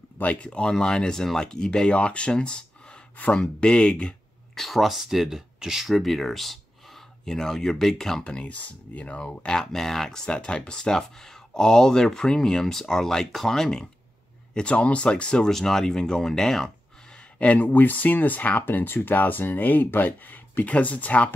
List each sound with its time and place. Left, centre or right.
0.2 s speech: left
4.6 s speech: centre
8.2 s speech: left
9.6 s speech: centre
17.4 s speech: left